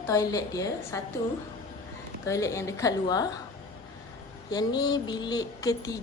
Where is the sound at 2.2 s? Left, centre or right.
Centre.